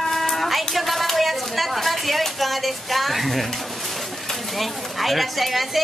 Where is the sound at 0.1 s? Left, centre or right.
Centre.